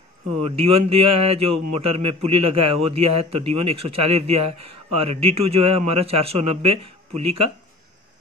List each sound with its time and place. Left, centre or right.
0.5 s speech: centre